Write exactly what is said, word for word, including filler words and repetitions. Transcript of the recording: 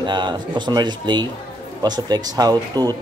Uh, customer display, Posiflex, how to.